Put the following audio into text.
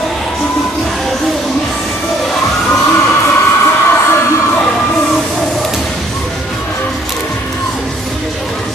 We got a little message for ya. We're here to take you down, so you better move over.